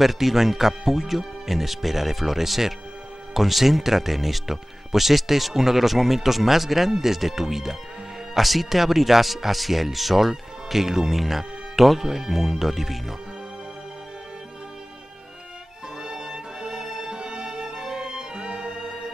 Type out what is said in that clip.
Convertido en capullo en espera de florecer. Concéntrate en esto, pues este es uno de los momentos más grandes de tu vida. Así te abrirás hacia el sol que ilumina todo el mundo divino.